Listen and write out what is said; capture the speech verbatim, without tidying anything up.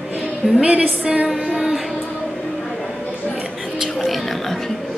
Medicine. Ayan, at saka yan ang aking